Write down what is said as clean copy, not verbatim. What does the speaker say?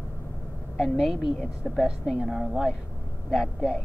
And maybe it's the best thing in our life that day.